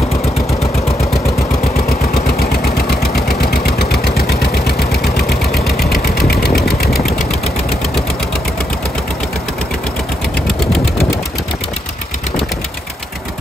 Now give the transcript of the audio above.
(no speech)